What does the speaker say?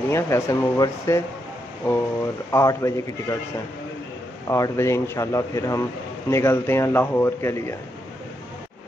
हैं फैसल मूवर्स से और 8 बजे की टिकट्स हैं। 8 बजे इंशाल्लाह फिर हम निकलते हैं लाहौर के लिए।